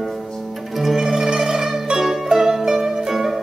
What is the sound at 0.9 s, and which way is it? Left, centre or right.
Zither, centre.